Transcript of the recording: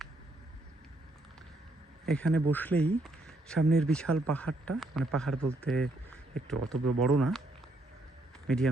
এখানে বসলেই সামনের বিশাল পাহাড়টা, মানে পাহাড় বলতে একটু অত বড় না, মিডিয়াম।